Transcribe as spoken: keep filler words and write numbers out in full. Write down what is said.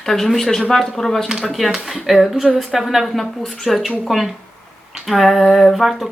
Także myślę, że warto polować na takie e, duże zestawy, nawet na pół z przyjaciółką. E, warto.